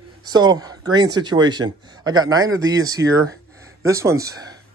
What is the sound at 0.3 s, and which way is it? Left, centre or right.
Speech, centre.